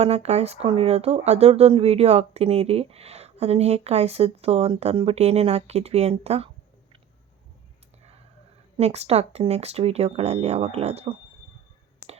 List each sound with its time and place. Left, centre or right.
0.0 s speech: right
8.8 s speech: right